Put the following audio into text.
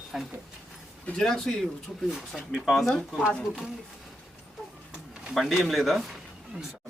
అంతే. జిరాక్స్ చూపి ఒకసారి. మీ పాస్బుక్. పాస్బుక్. బండి ఏం లేదా?